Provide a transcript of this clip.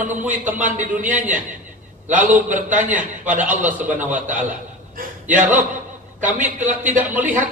Menemui teman di dunianya, lalu bertanya kepada Allah Subhanahu wa taala, "Ya Rabb, kami telah tidak melihat.